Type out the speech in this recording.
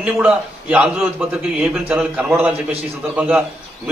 కూడా ఈ ఆంధ్రజ్యోతి పత్రిక ఏబిఎన్ ఛానల్ కనబడదని చెప్పేసి ఈ సందర్భంగా.